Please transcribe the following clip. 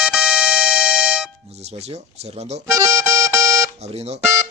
Más despacio, cerrando, abriendo.